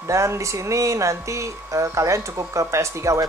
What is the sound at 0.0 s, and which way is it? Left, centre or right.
Speech, right.